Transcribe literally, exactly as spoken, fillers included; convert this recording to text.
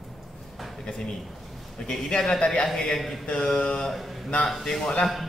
Dekat sini. Okey, ini adalah tarikh akhir yang kita nak tengoklah.